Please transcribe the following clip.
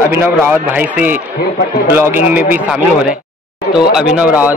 अभिनव रावत भाई से ब्लॉगिंग में भी शामिल हो रहे हैं। तो अभिनव रावत।